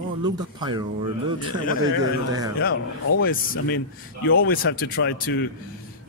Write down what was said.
Oh, look that pyro, or look what they have. Yeah, always. I mean, you always have to try to.